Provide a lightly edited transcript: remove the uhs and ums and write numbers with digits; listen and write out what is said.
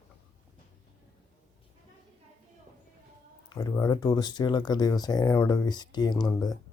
ഒരുപാട് ടൂറിസ്റ്റുകളൊക്കെ ദിവസേന അവിടെ വിസിറ്റ് ചെയ്യുന്നുണ്ട്.